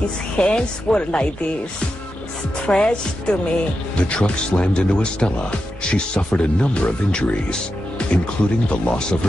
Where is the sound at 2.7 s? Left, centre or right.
Centre.